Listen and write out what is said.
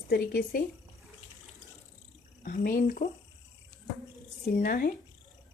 इस तरीके से हमें इनको सिलना है।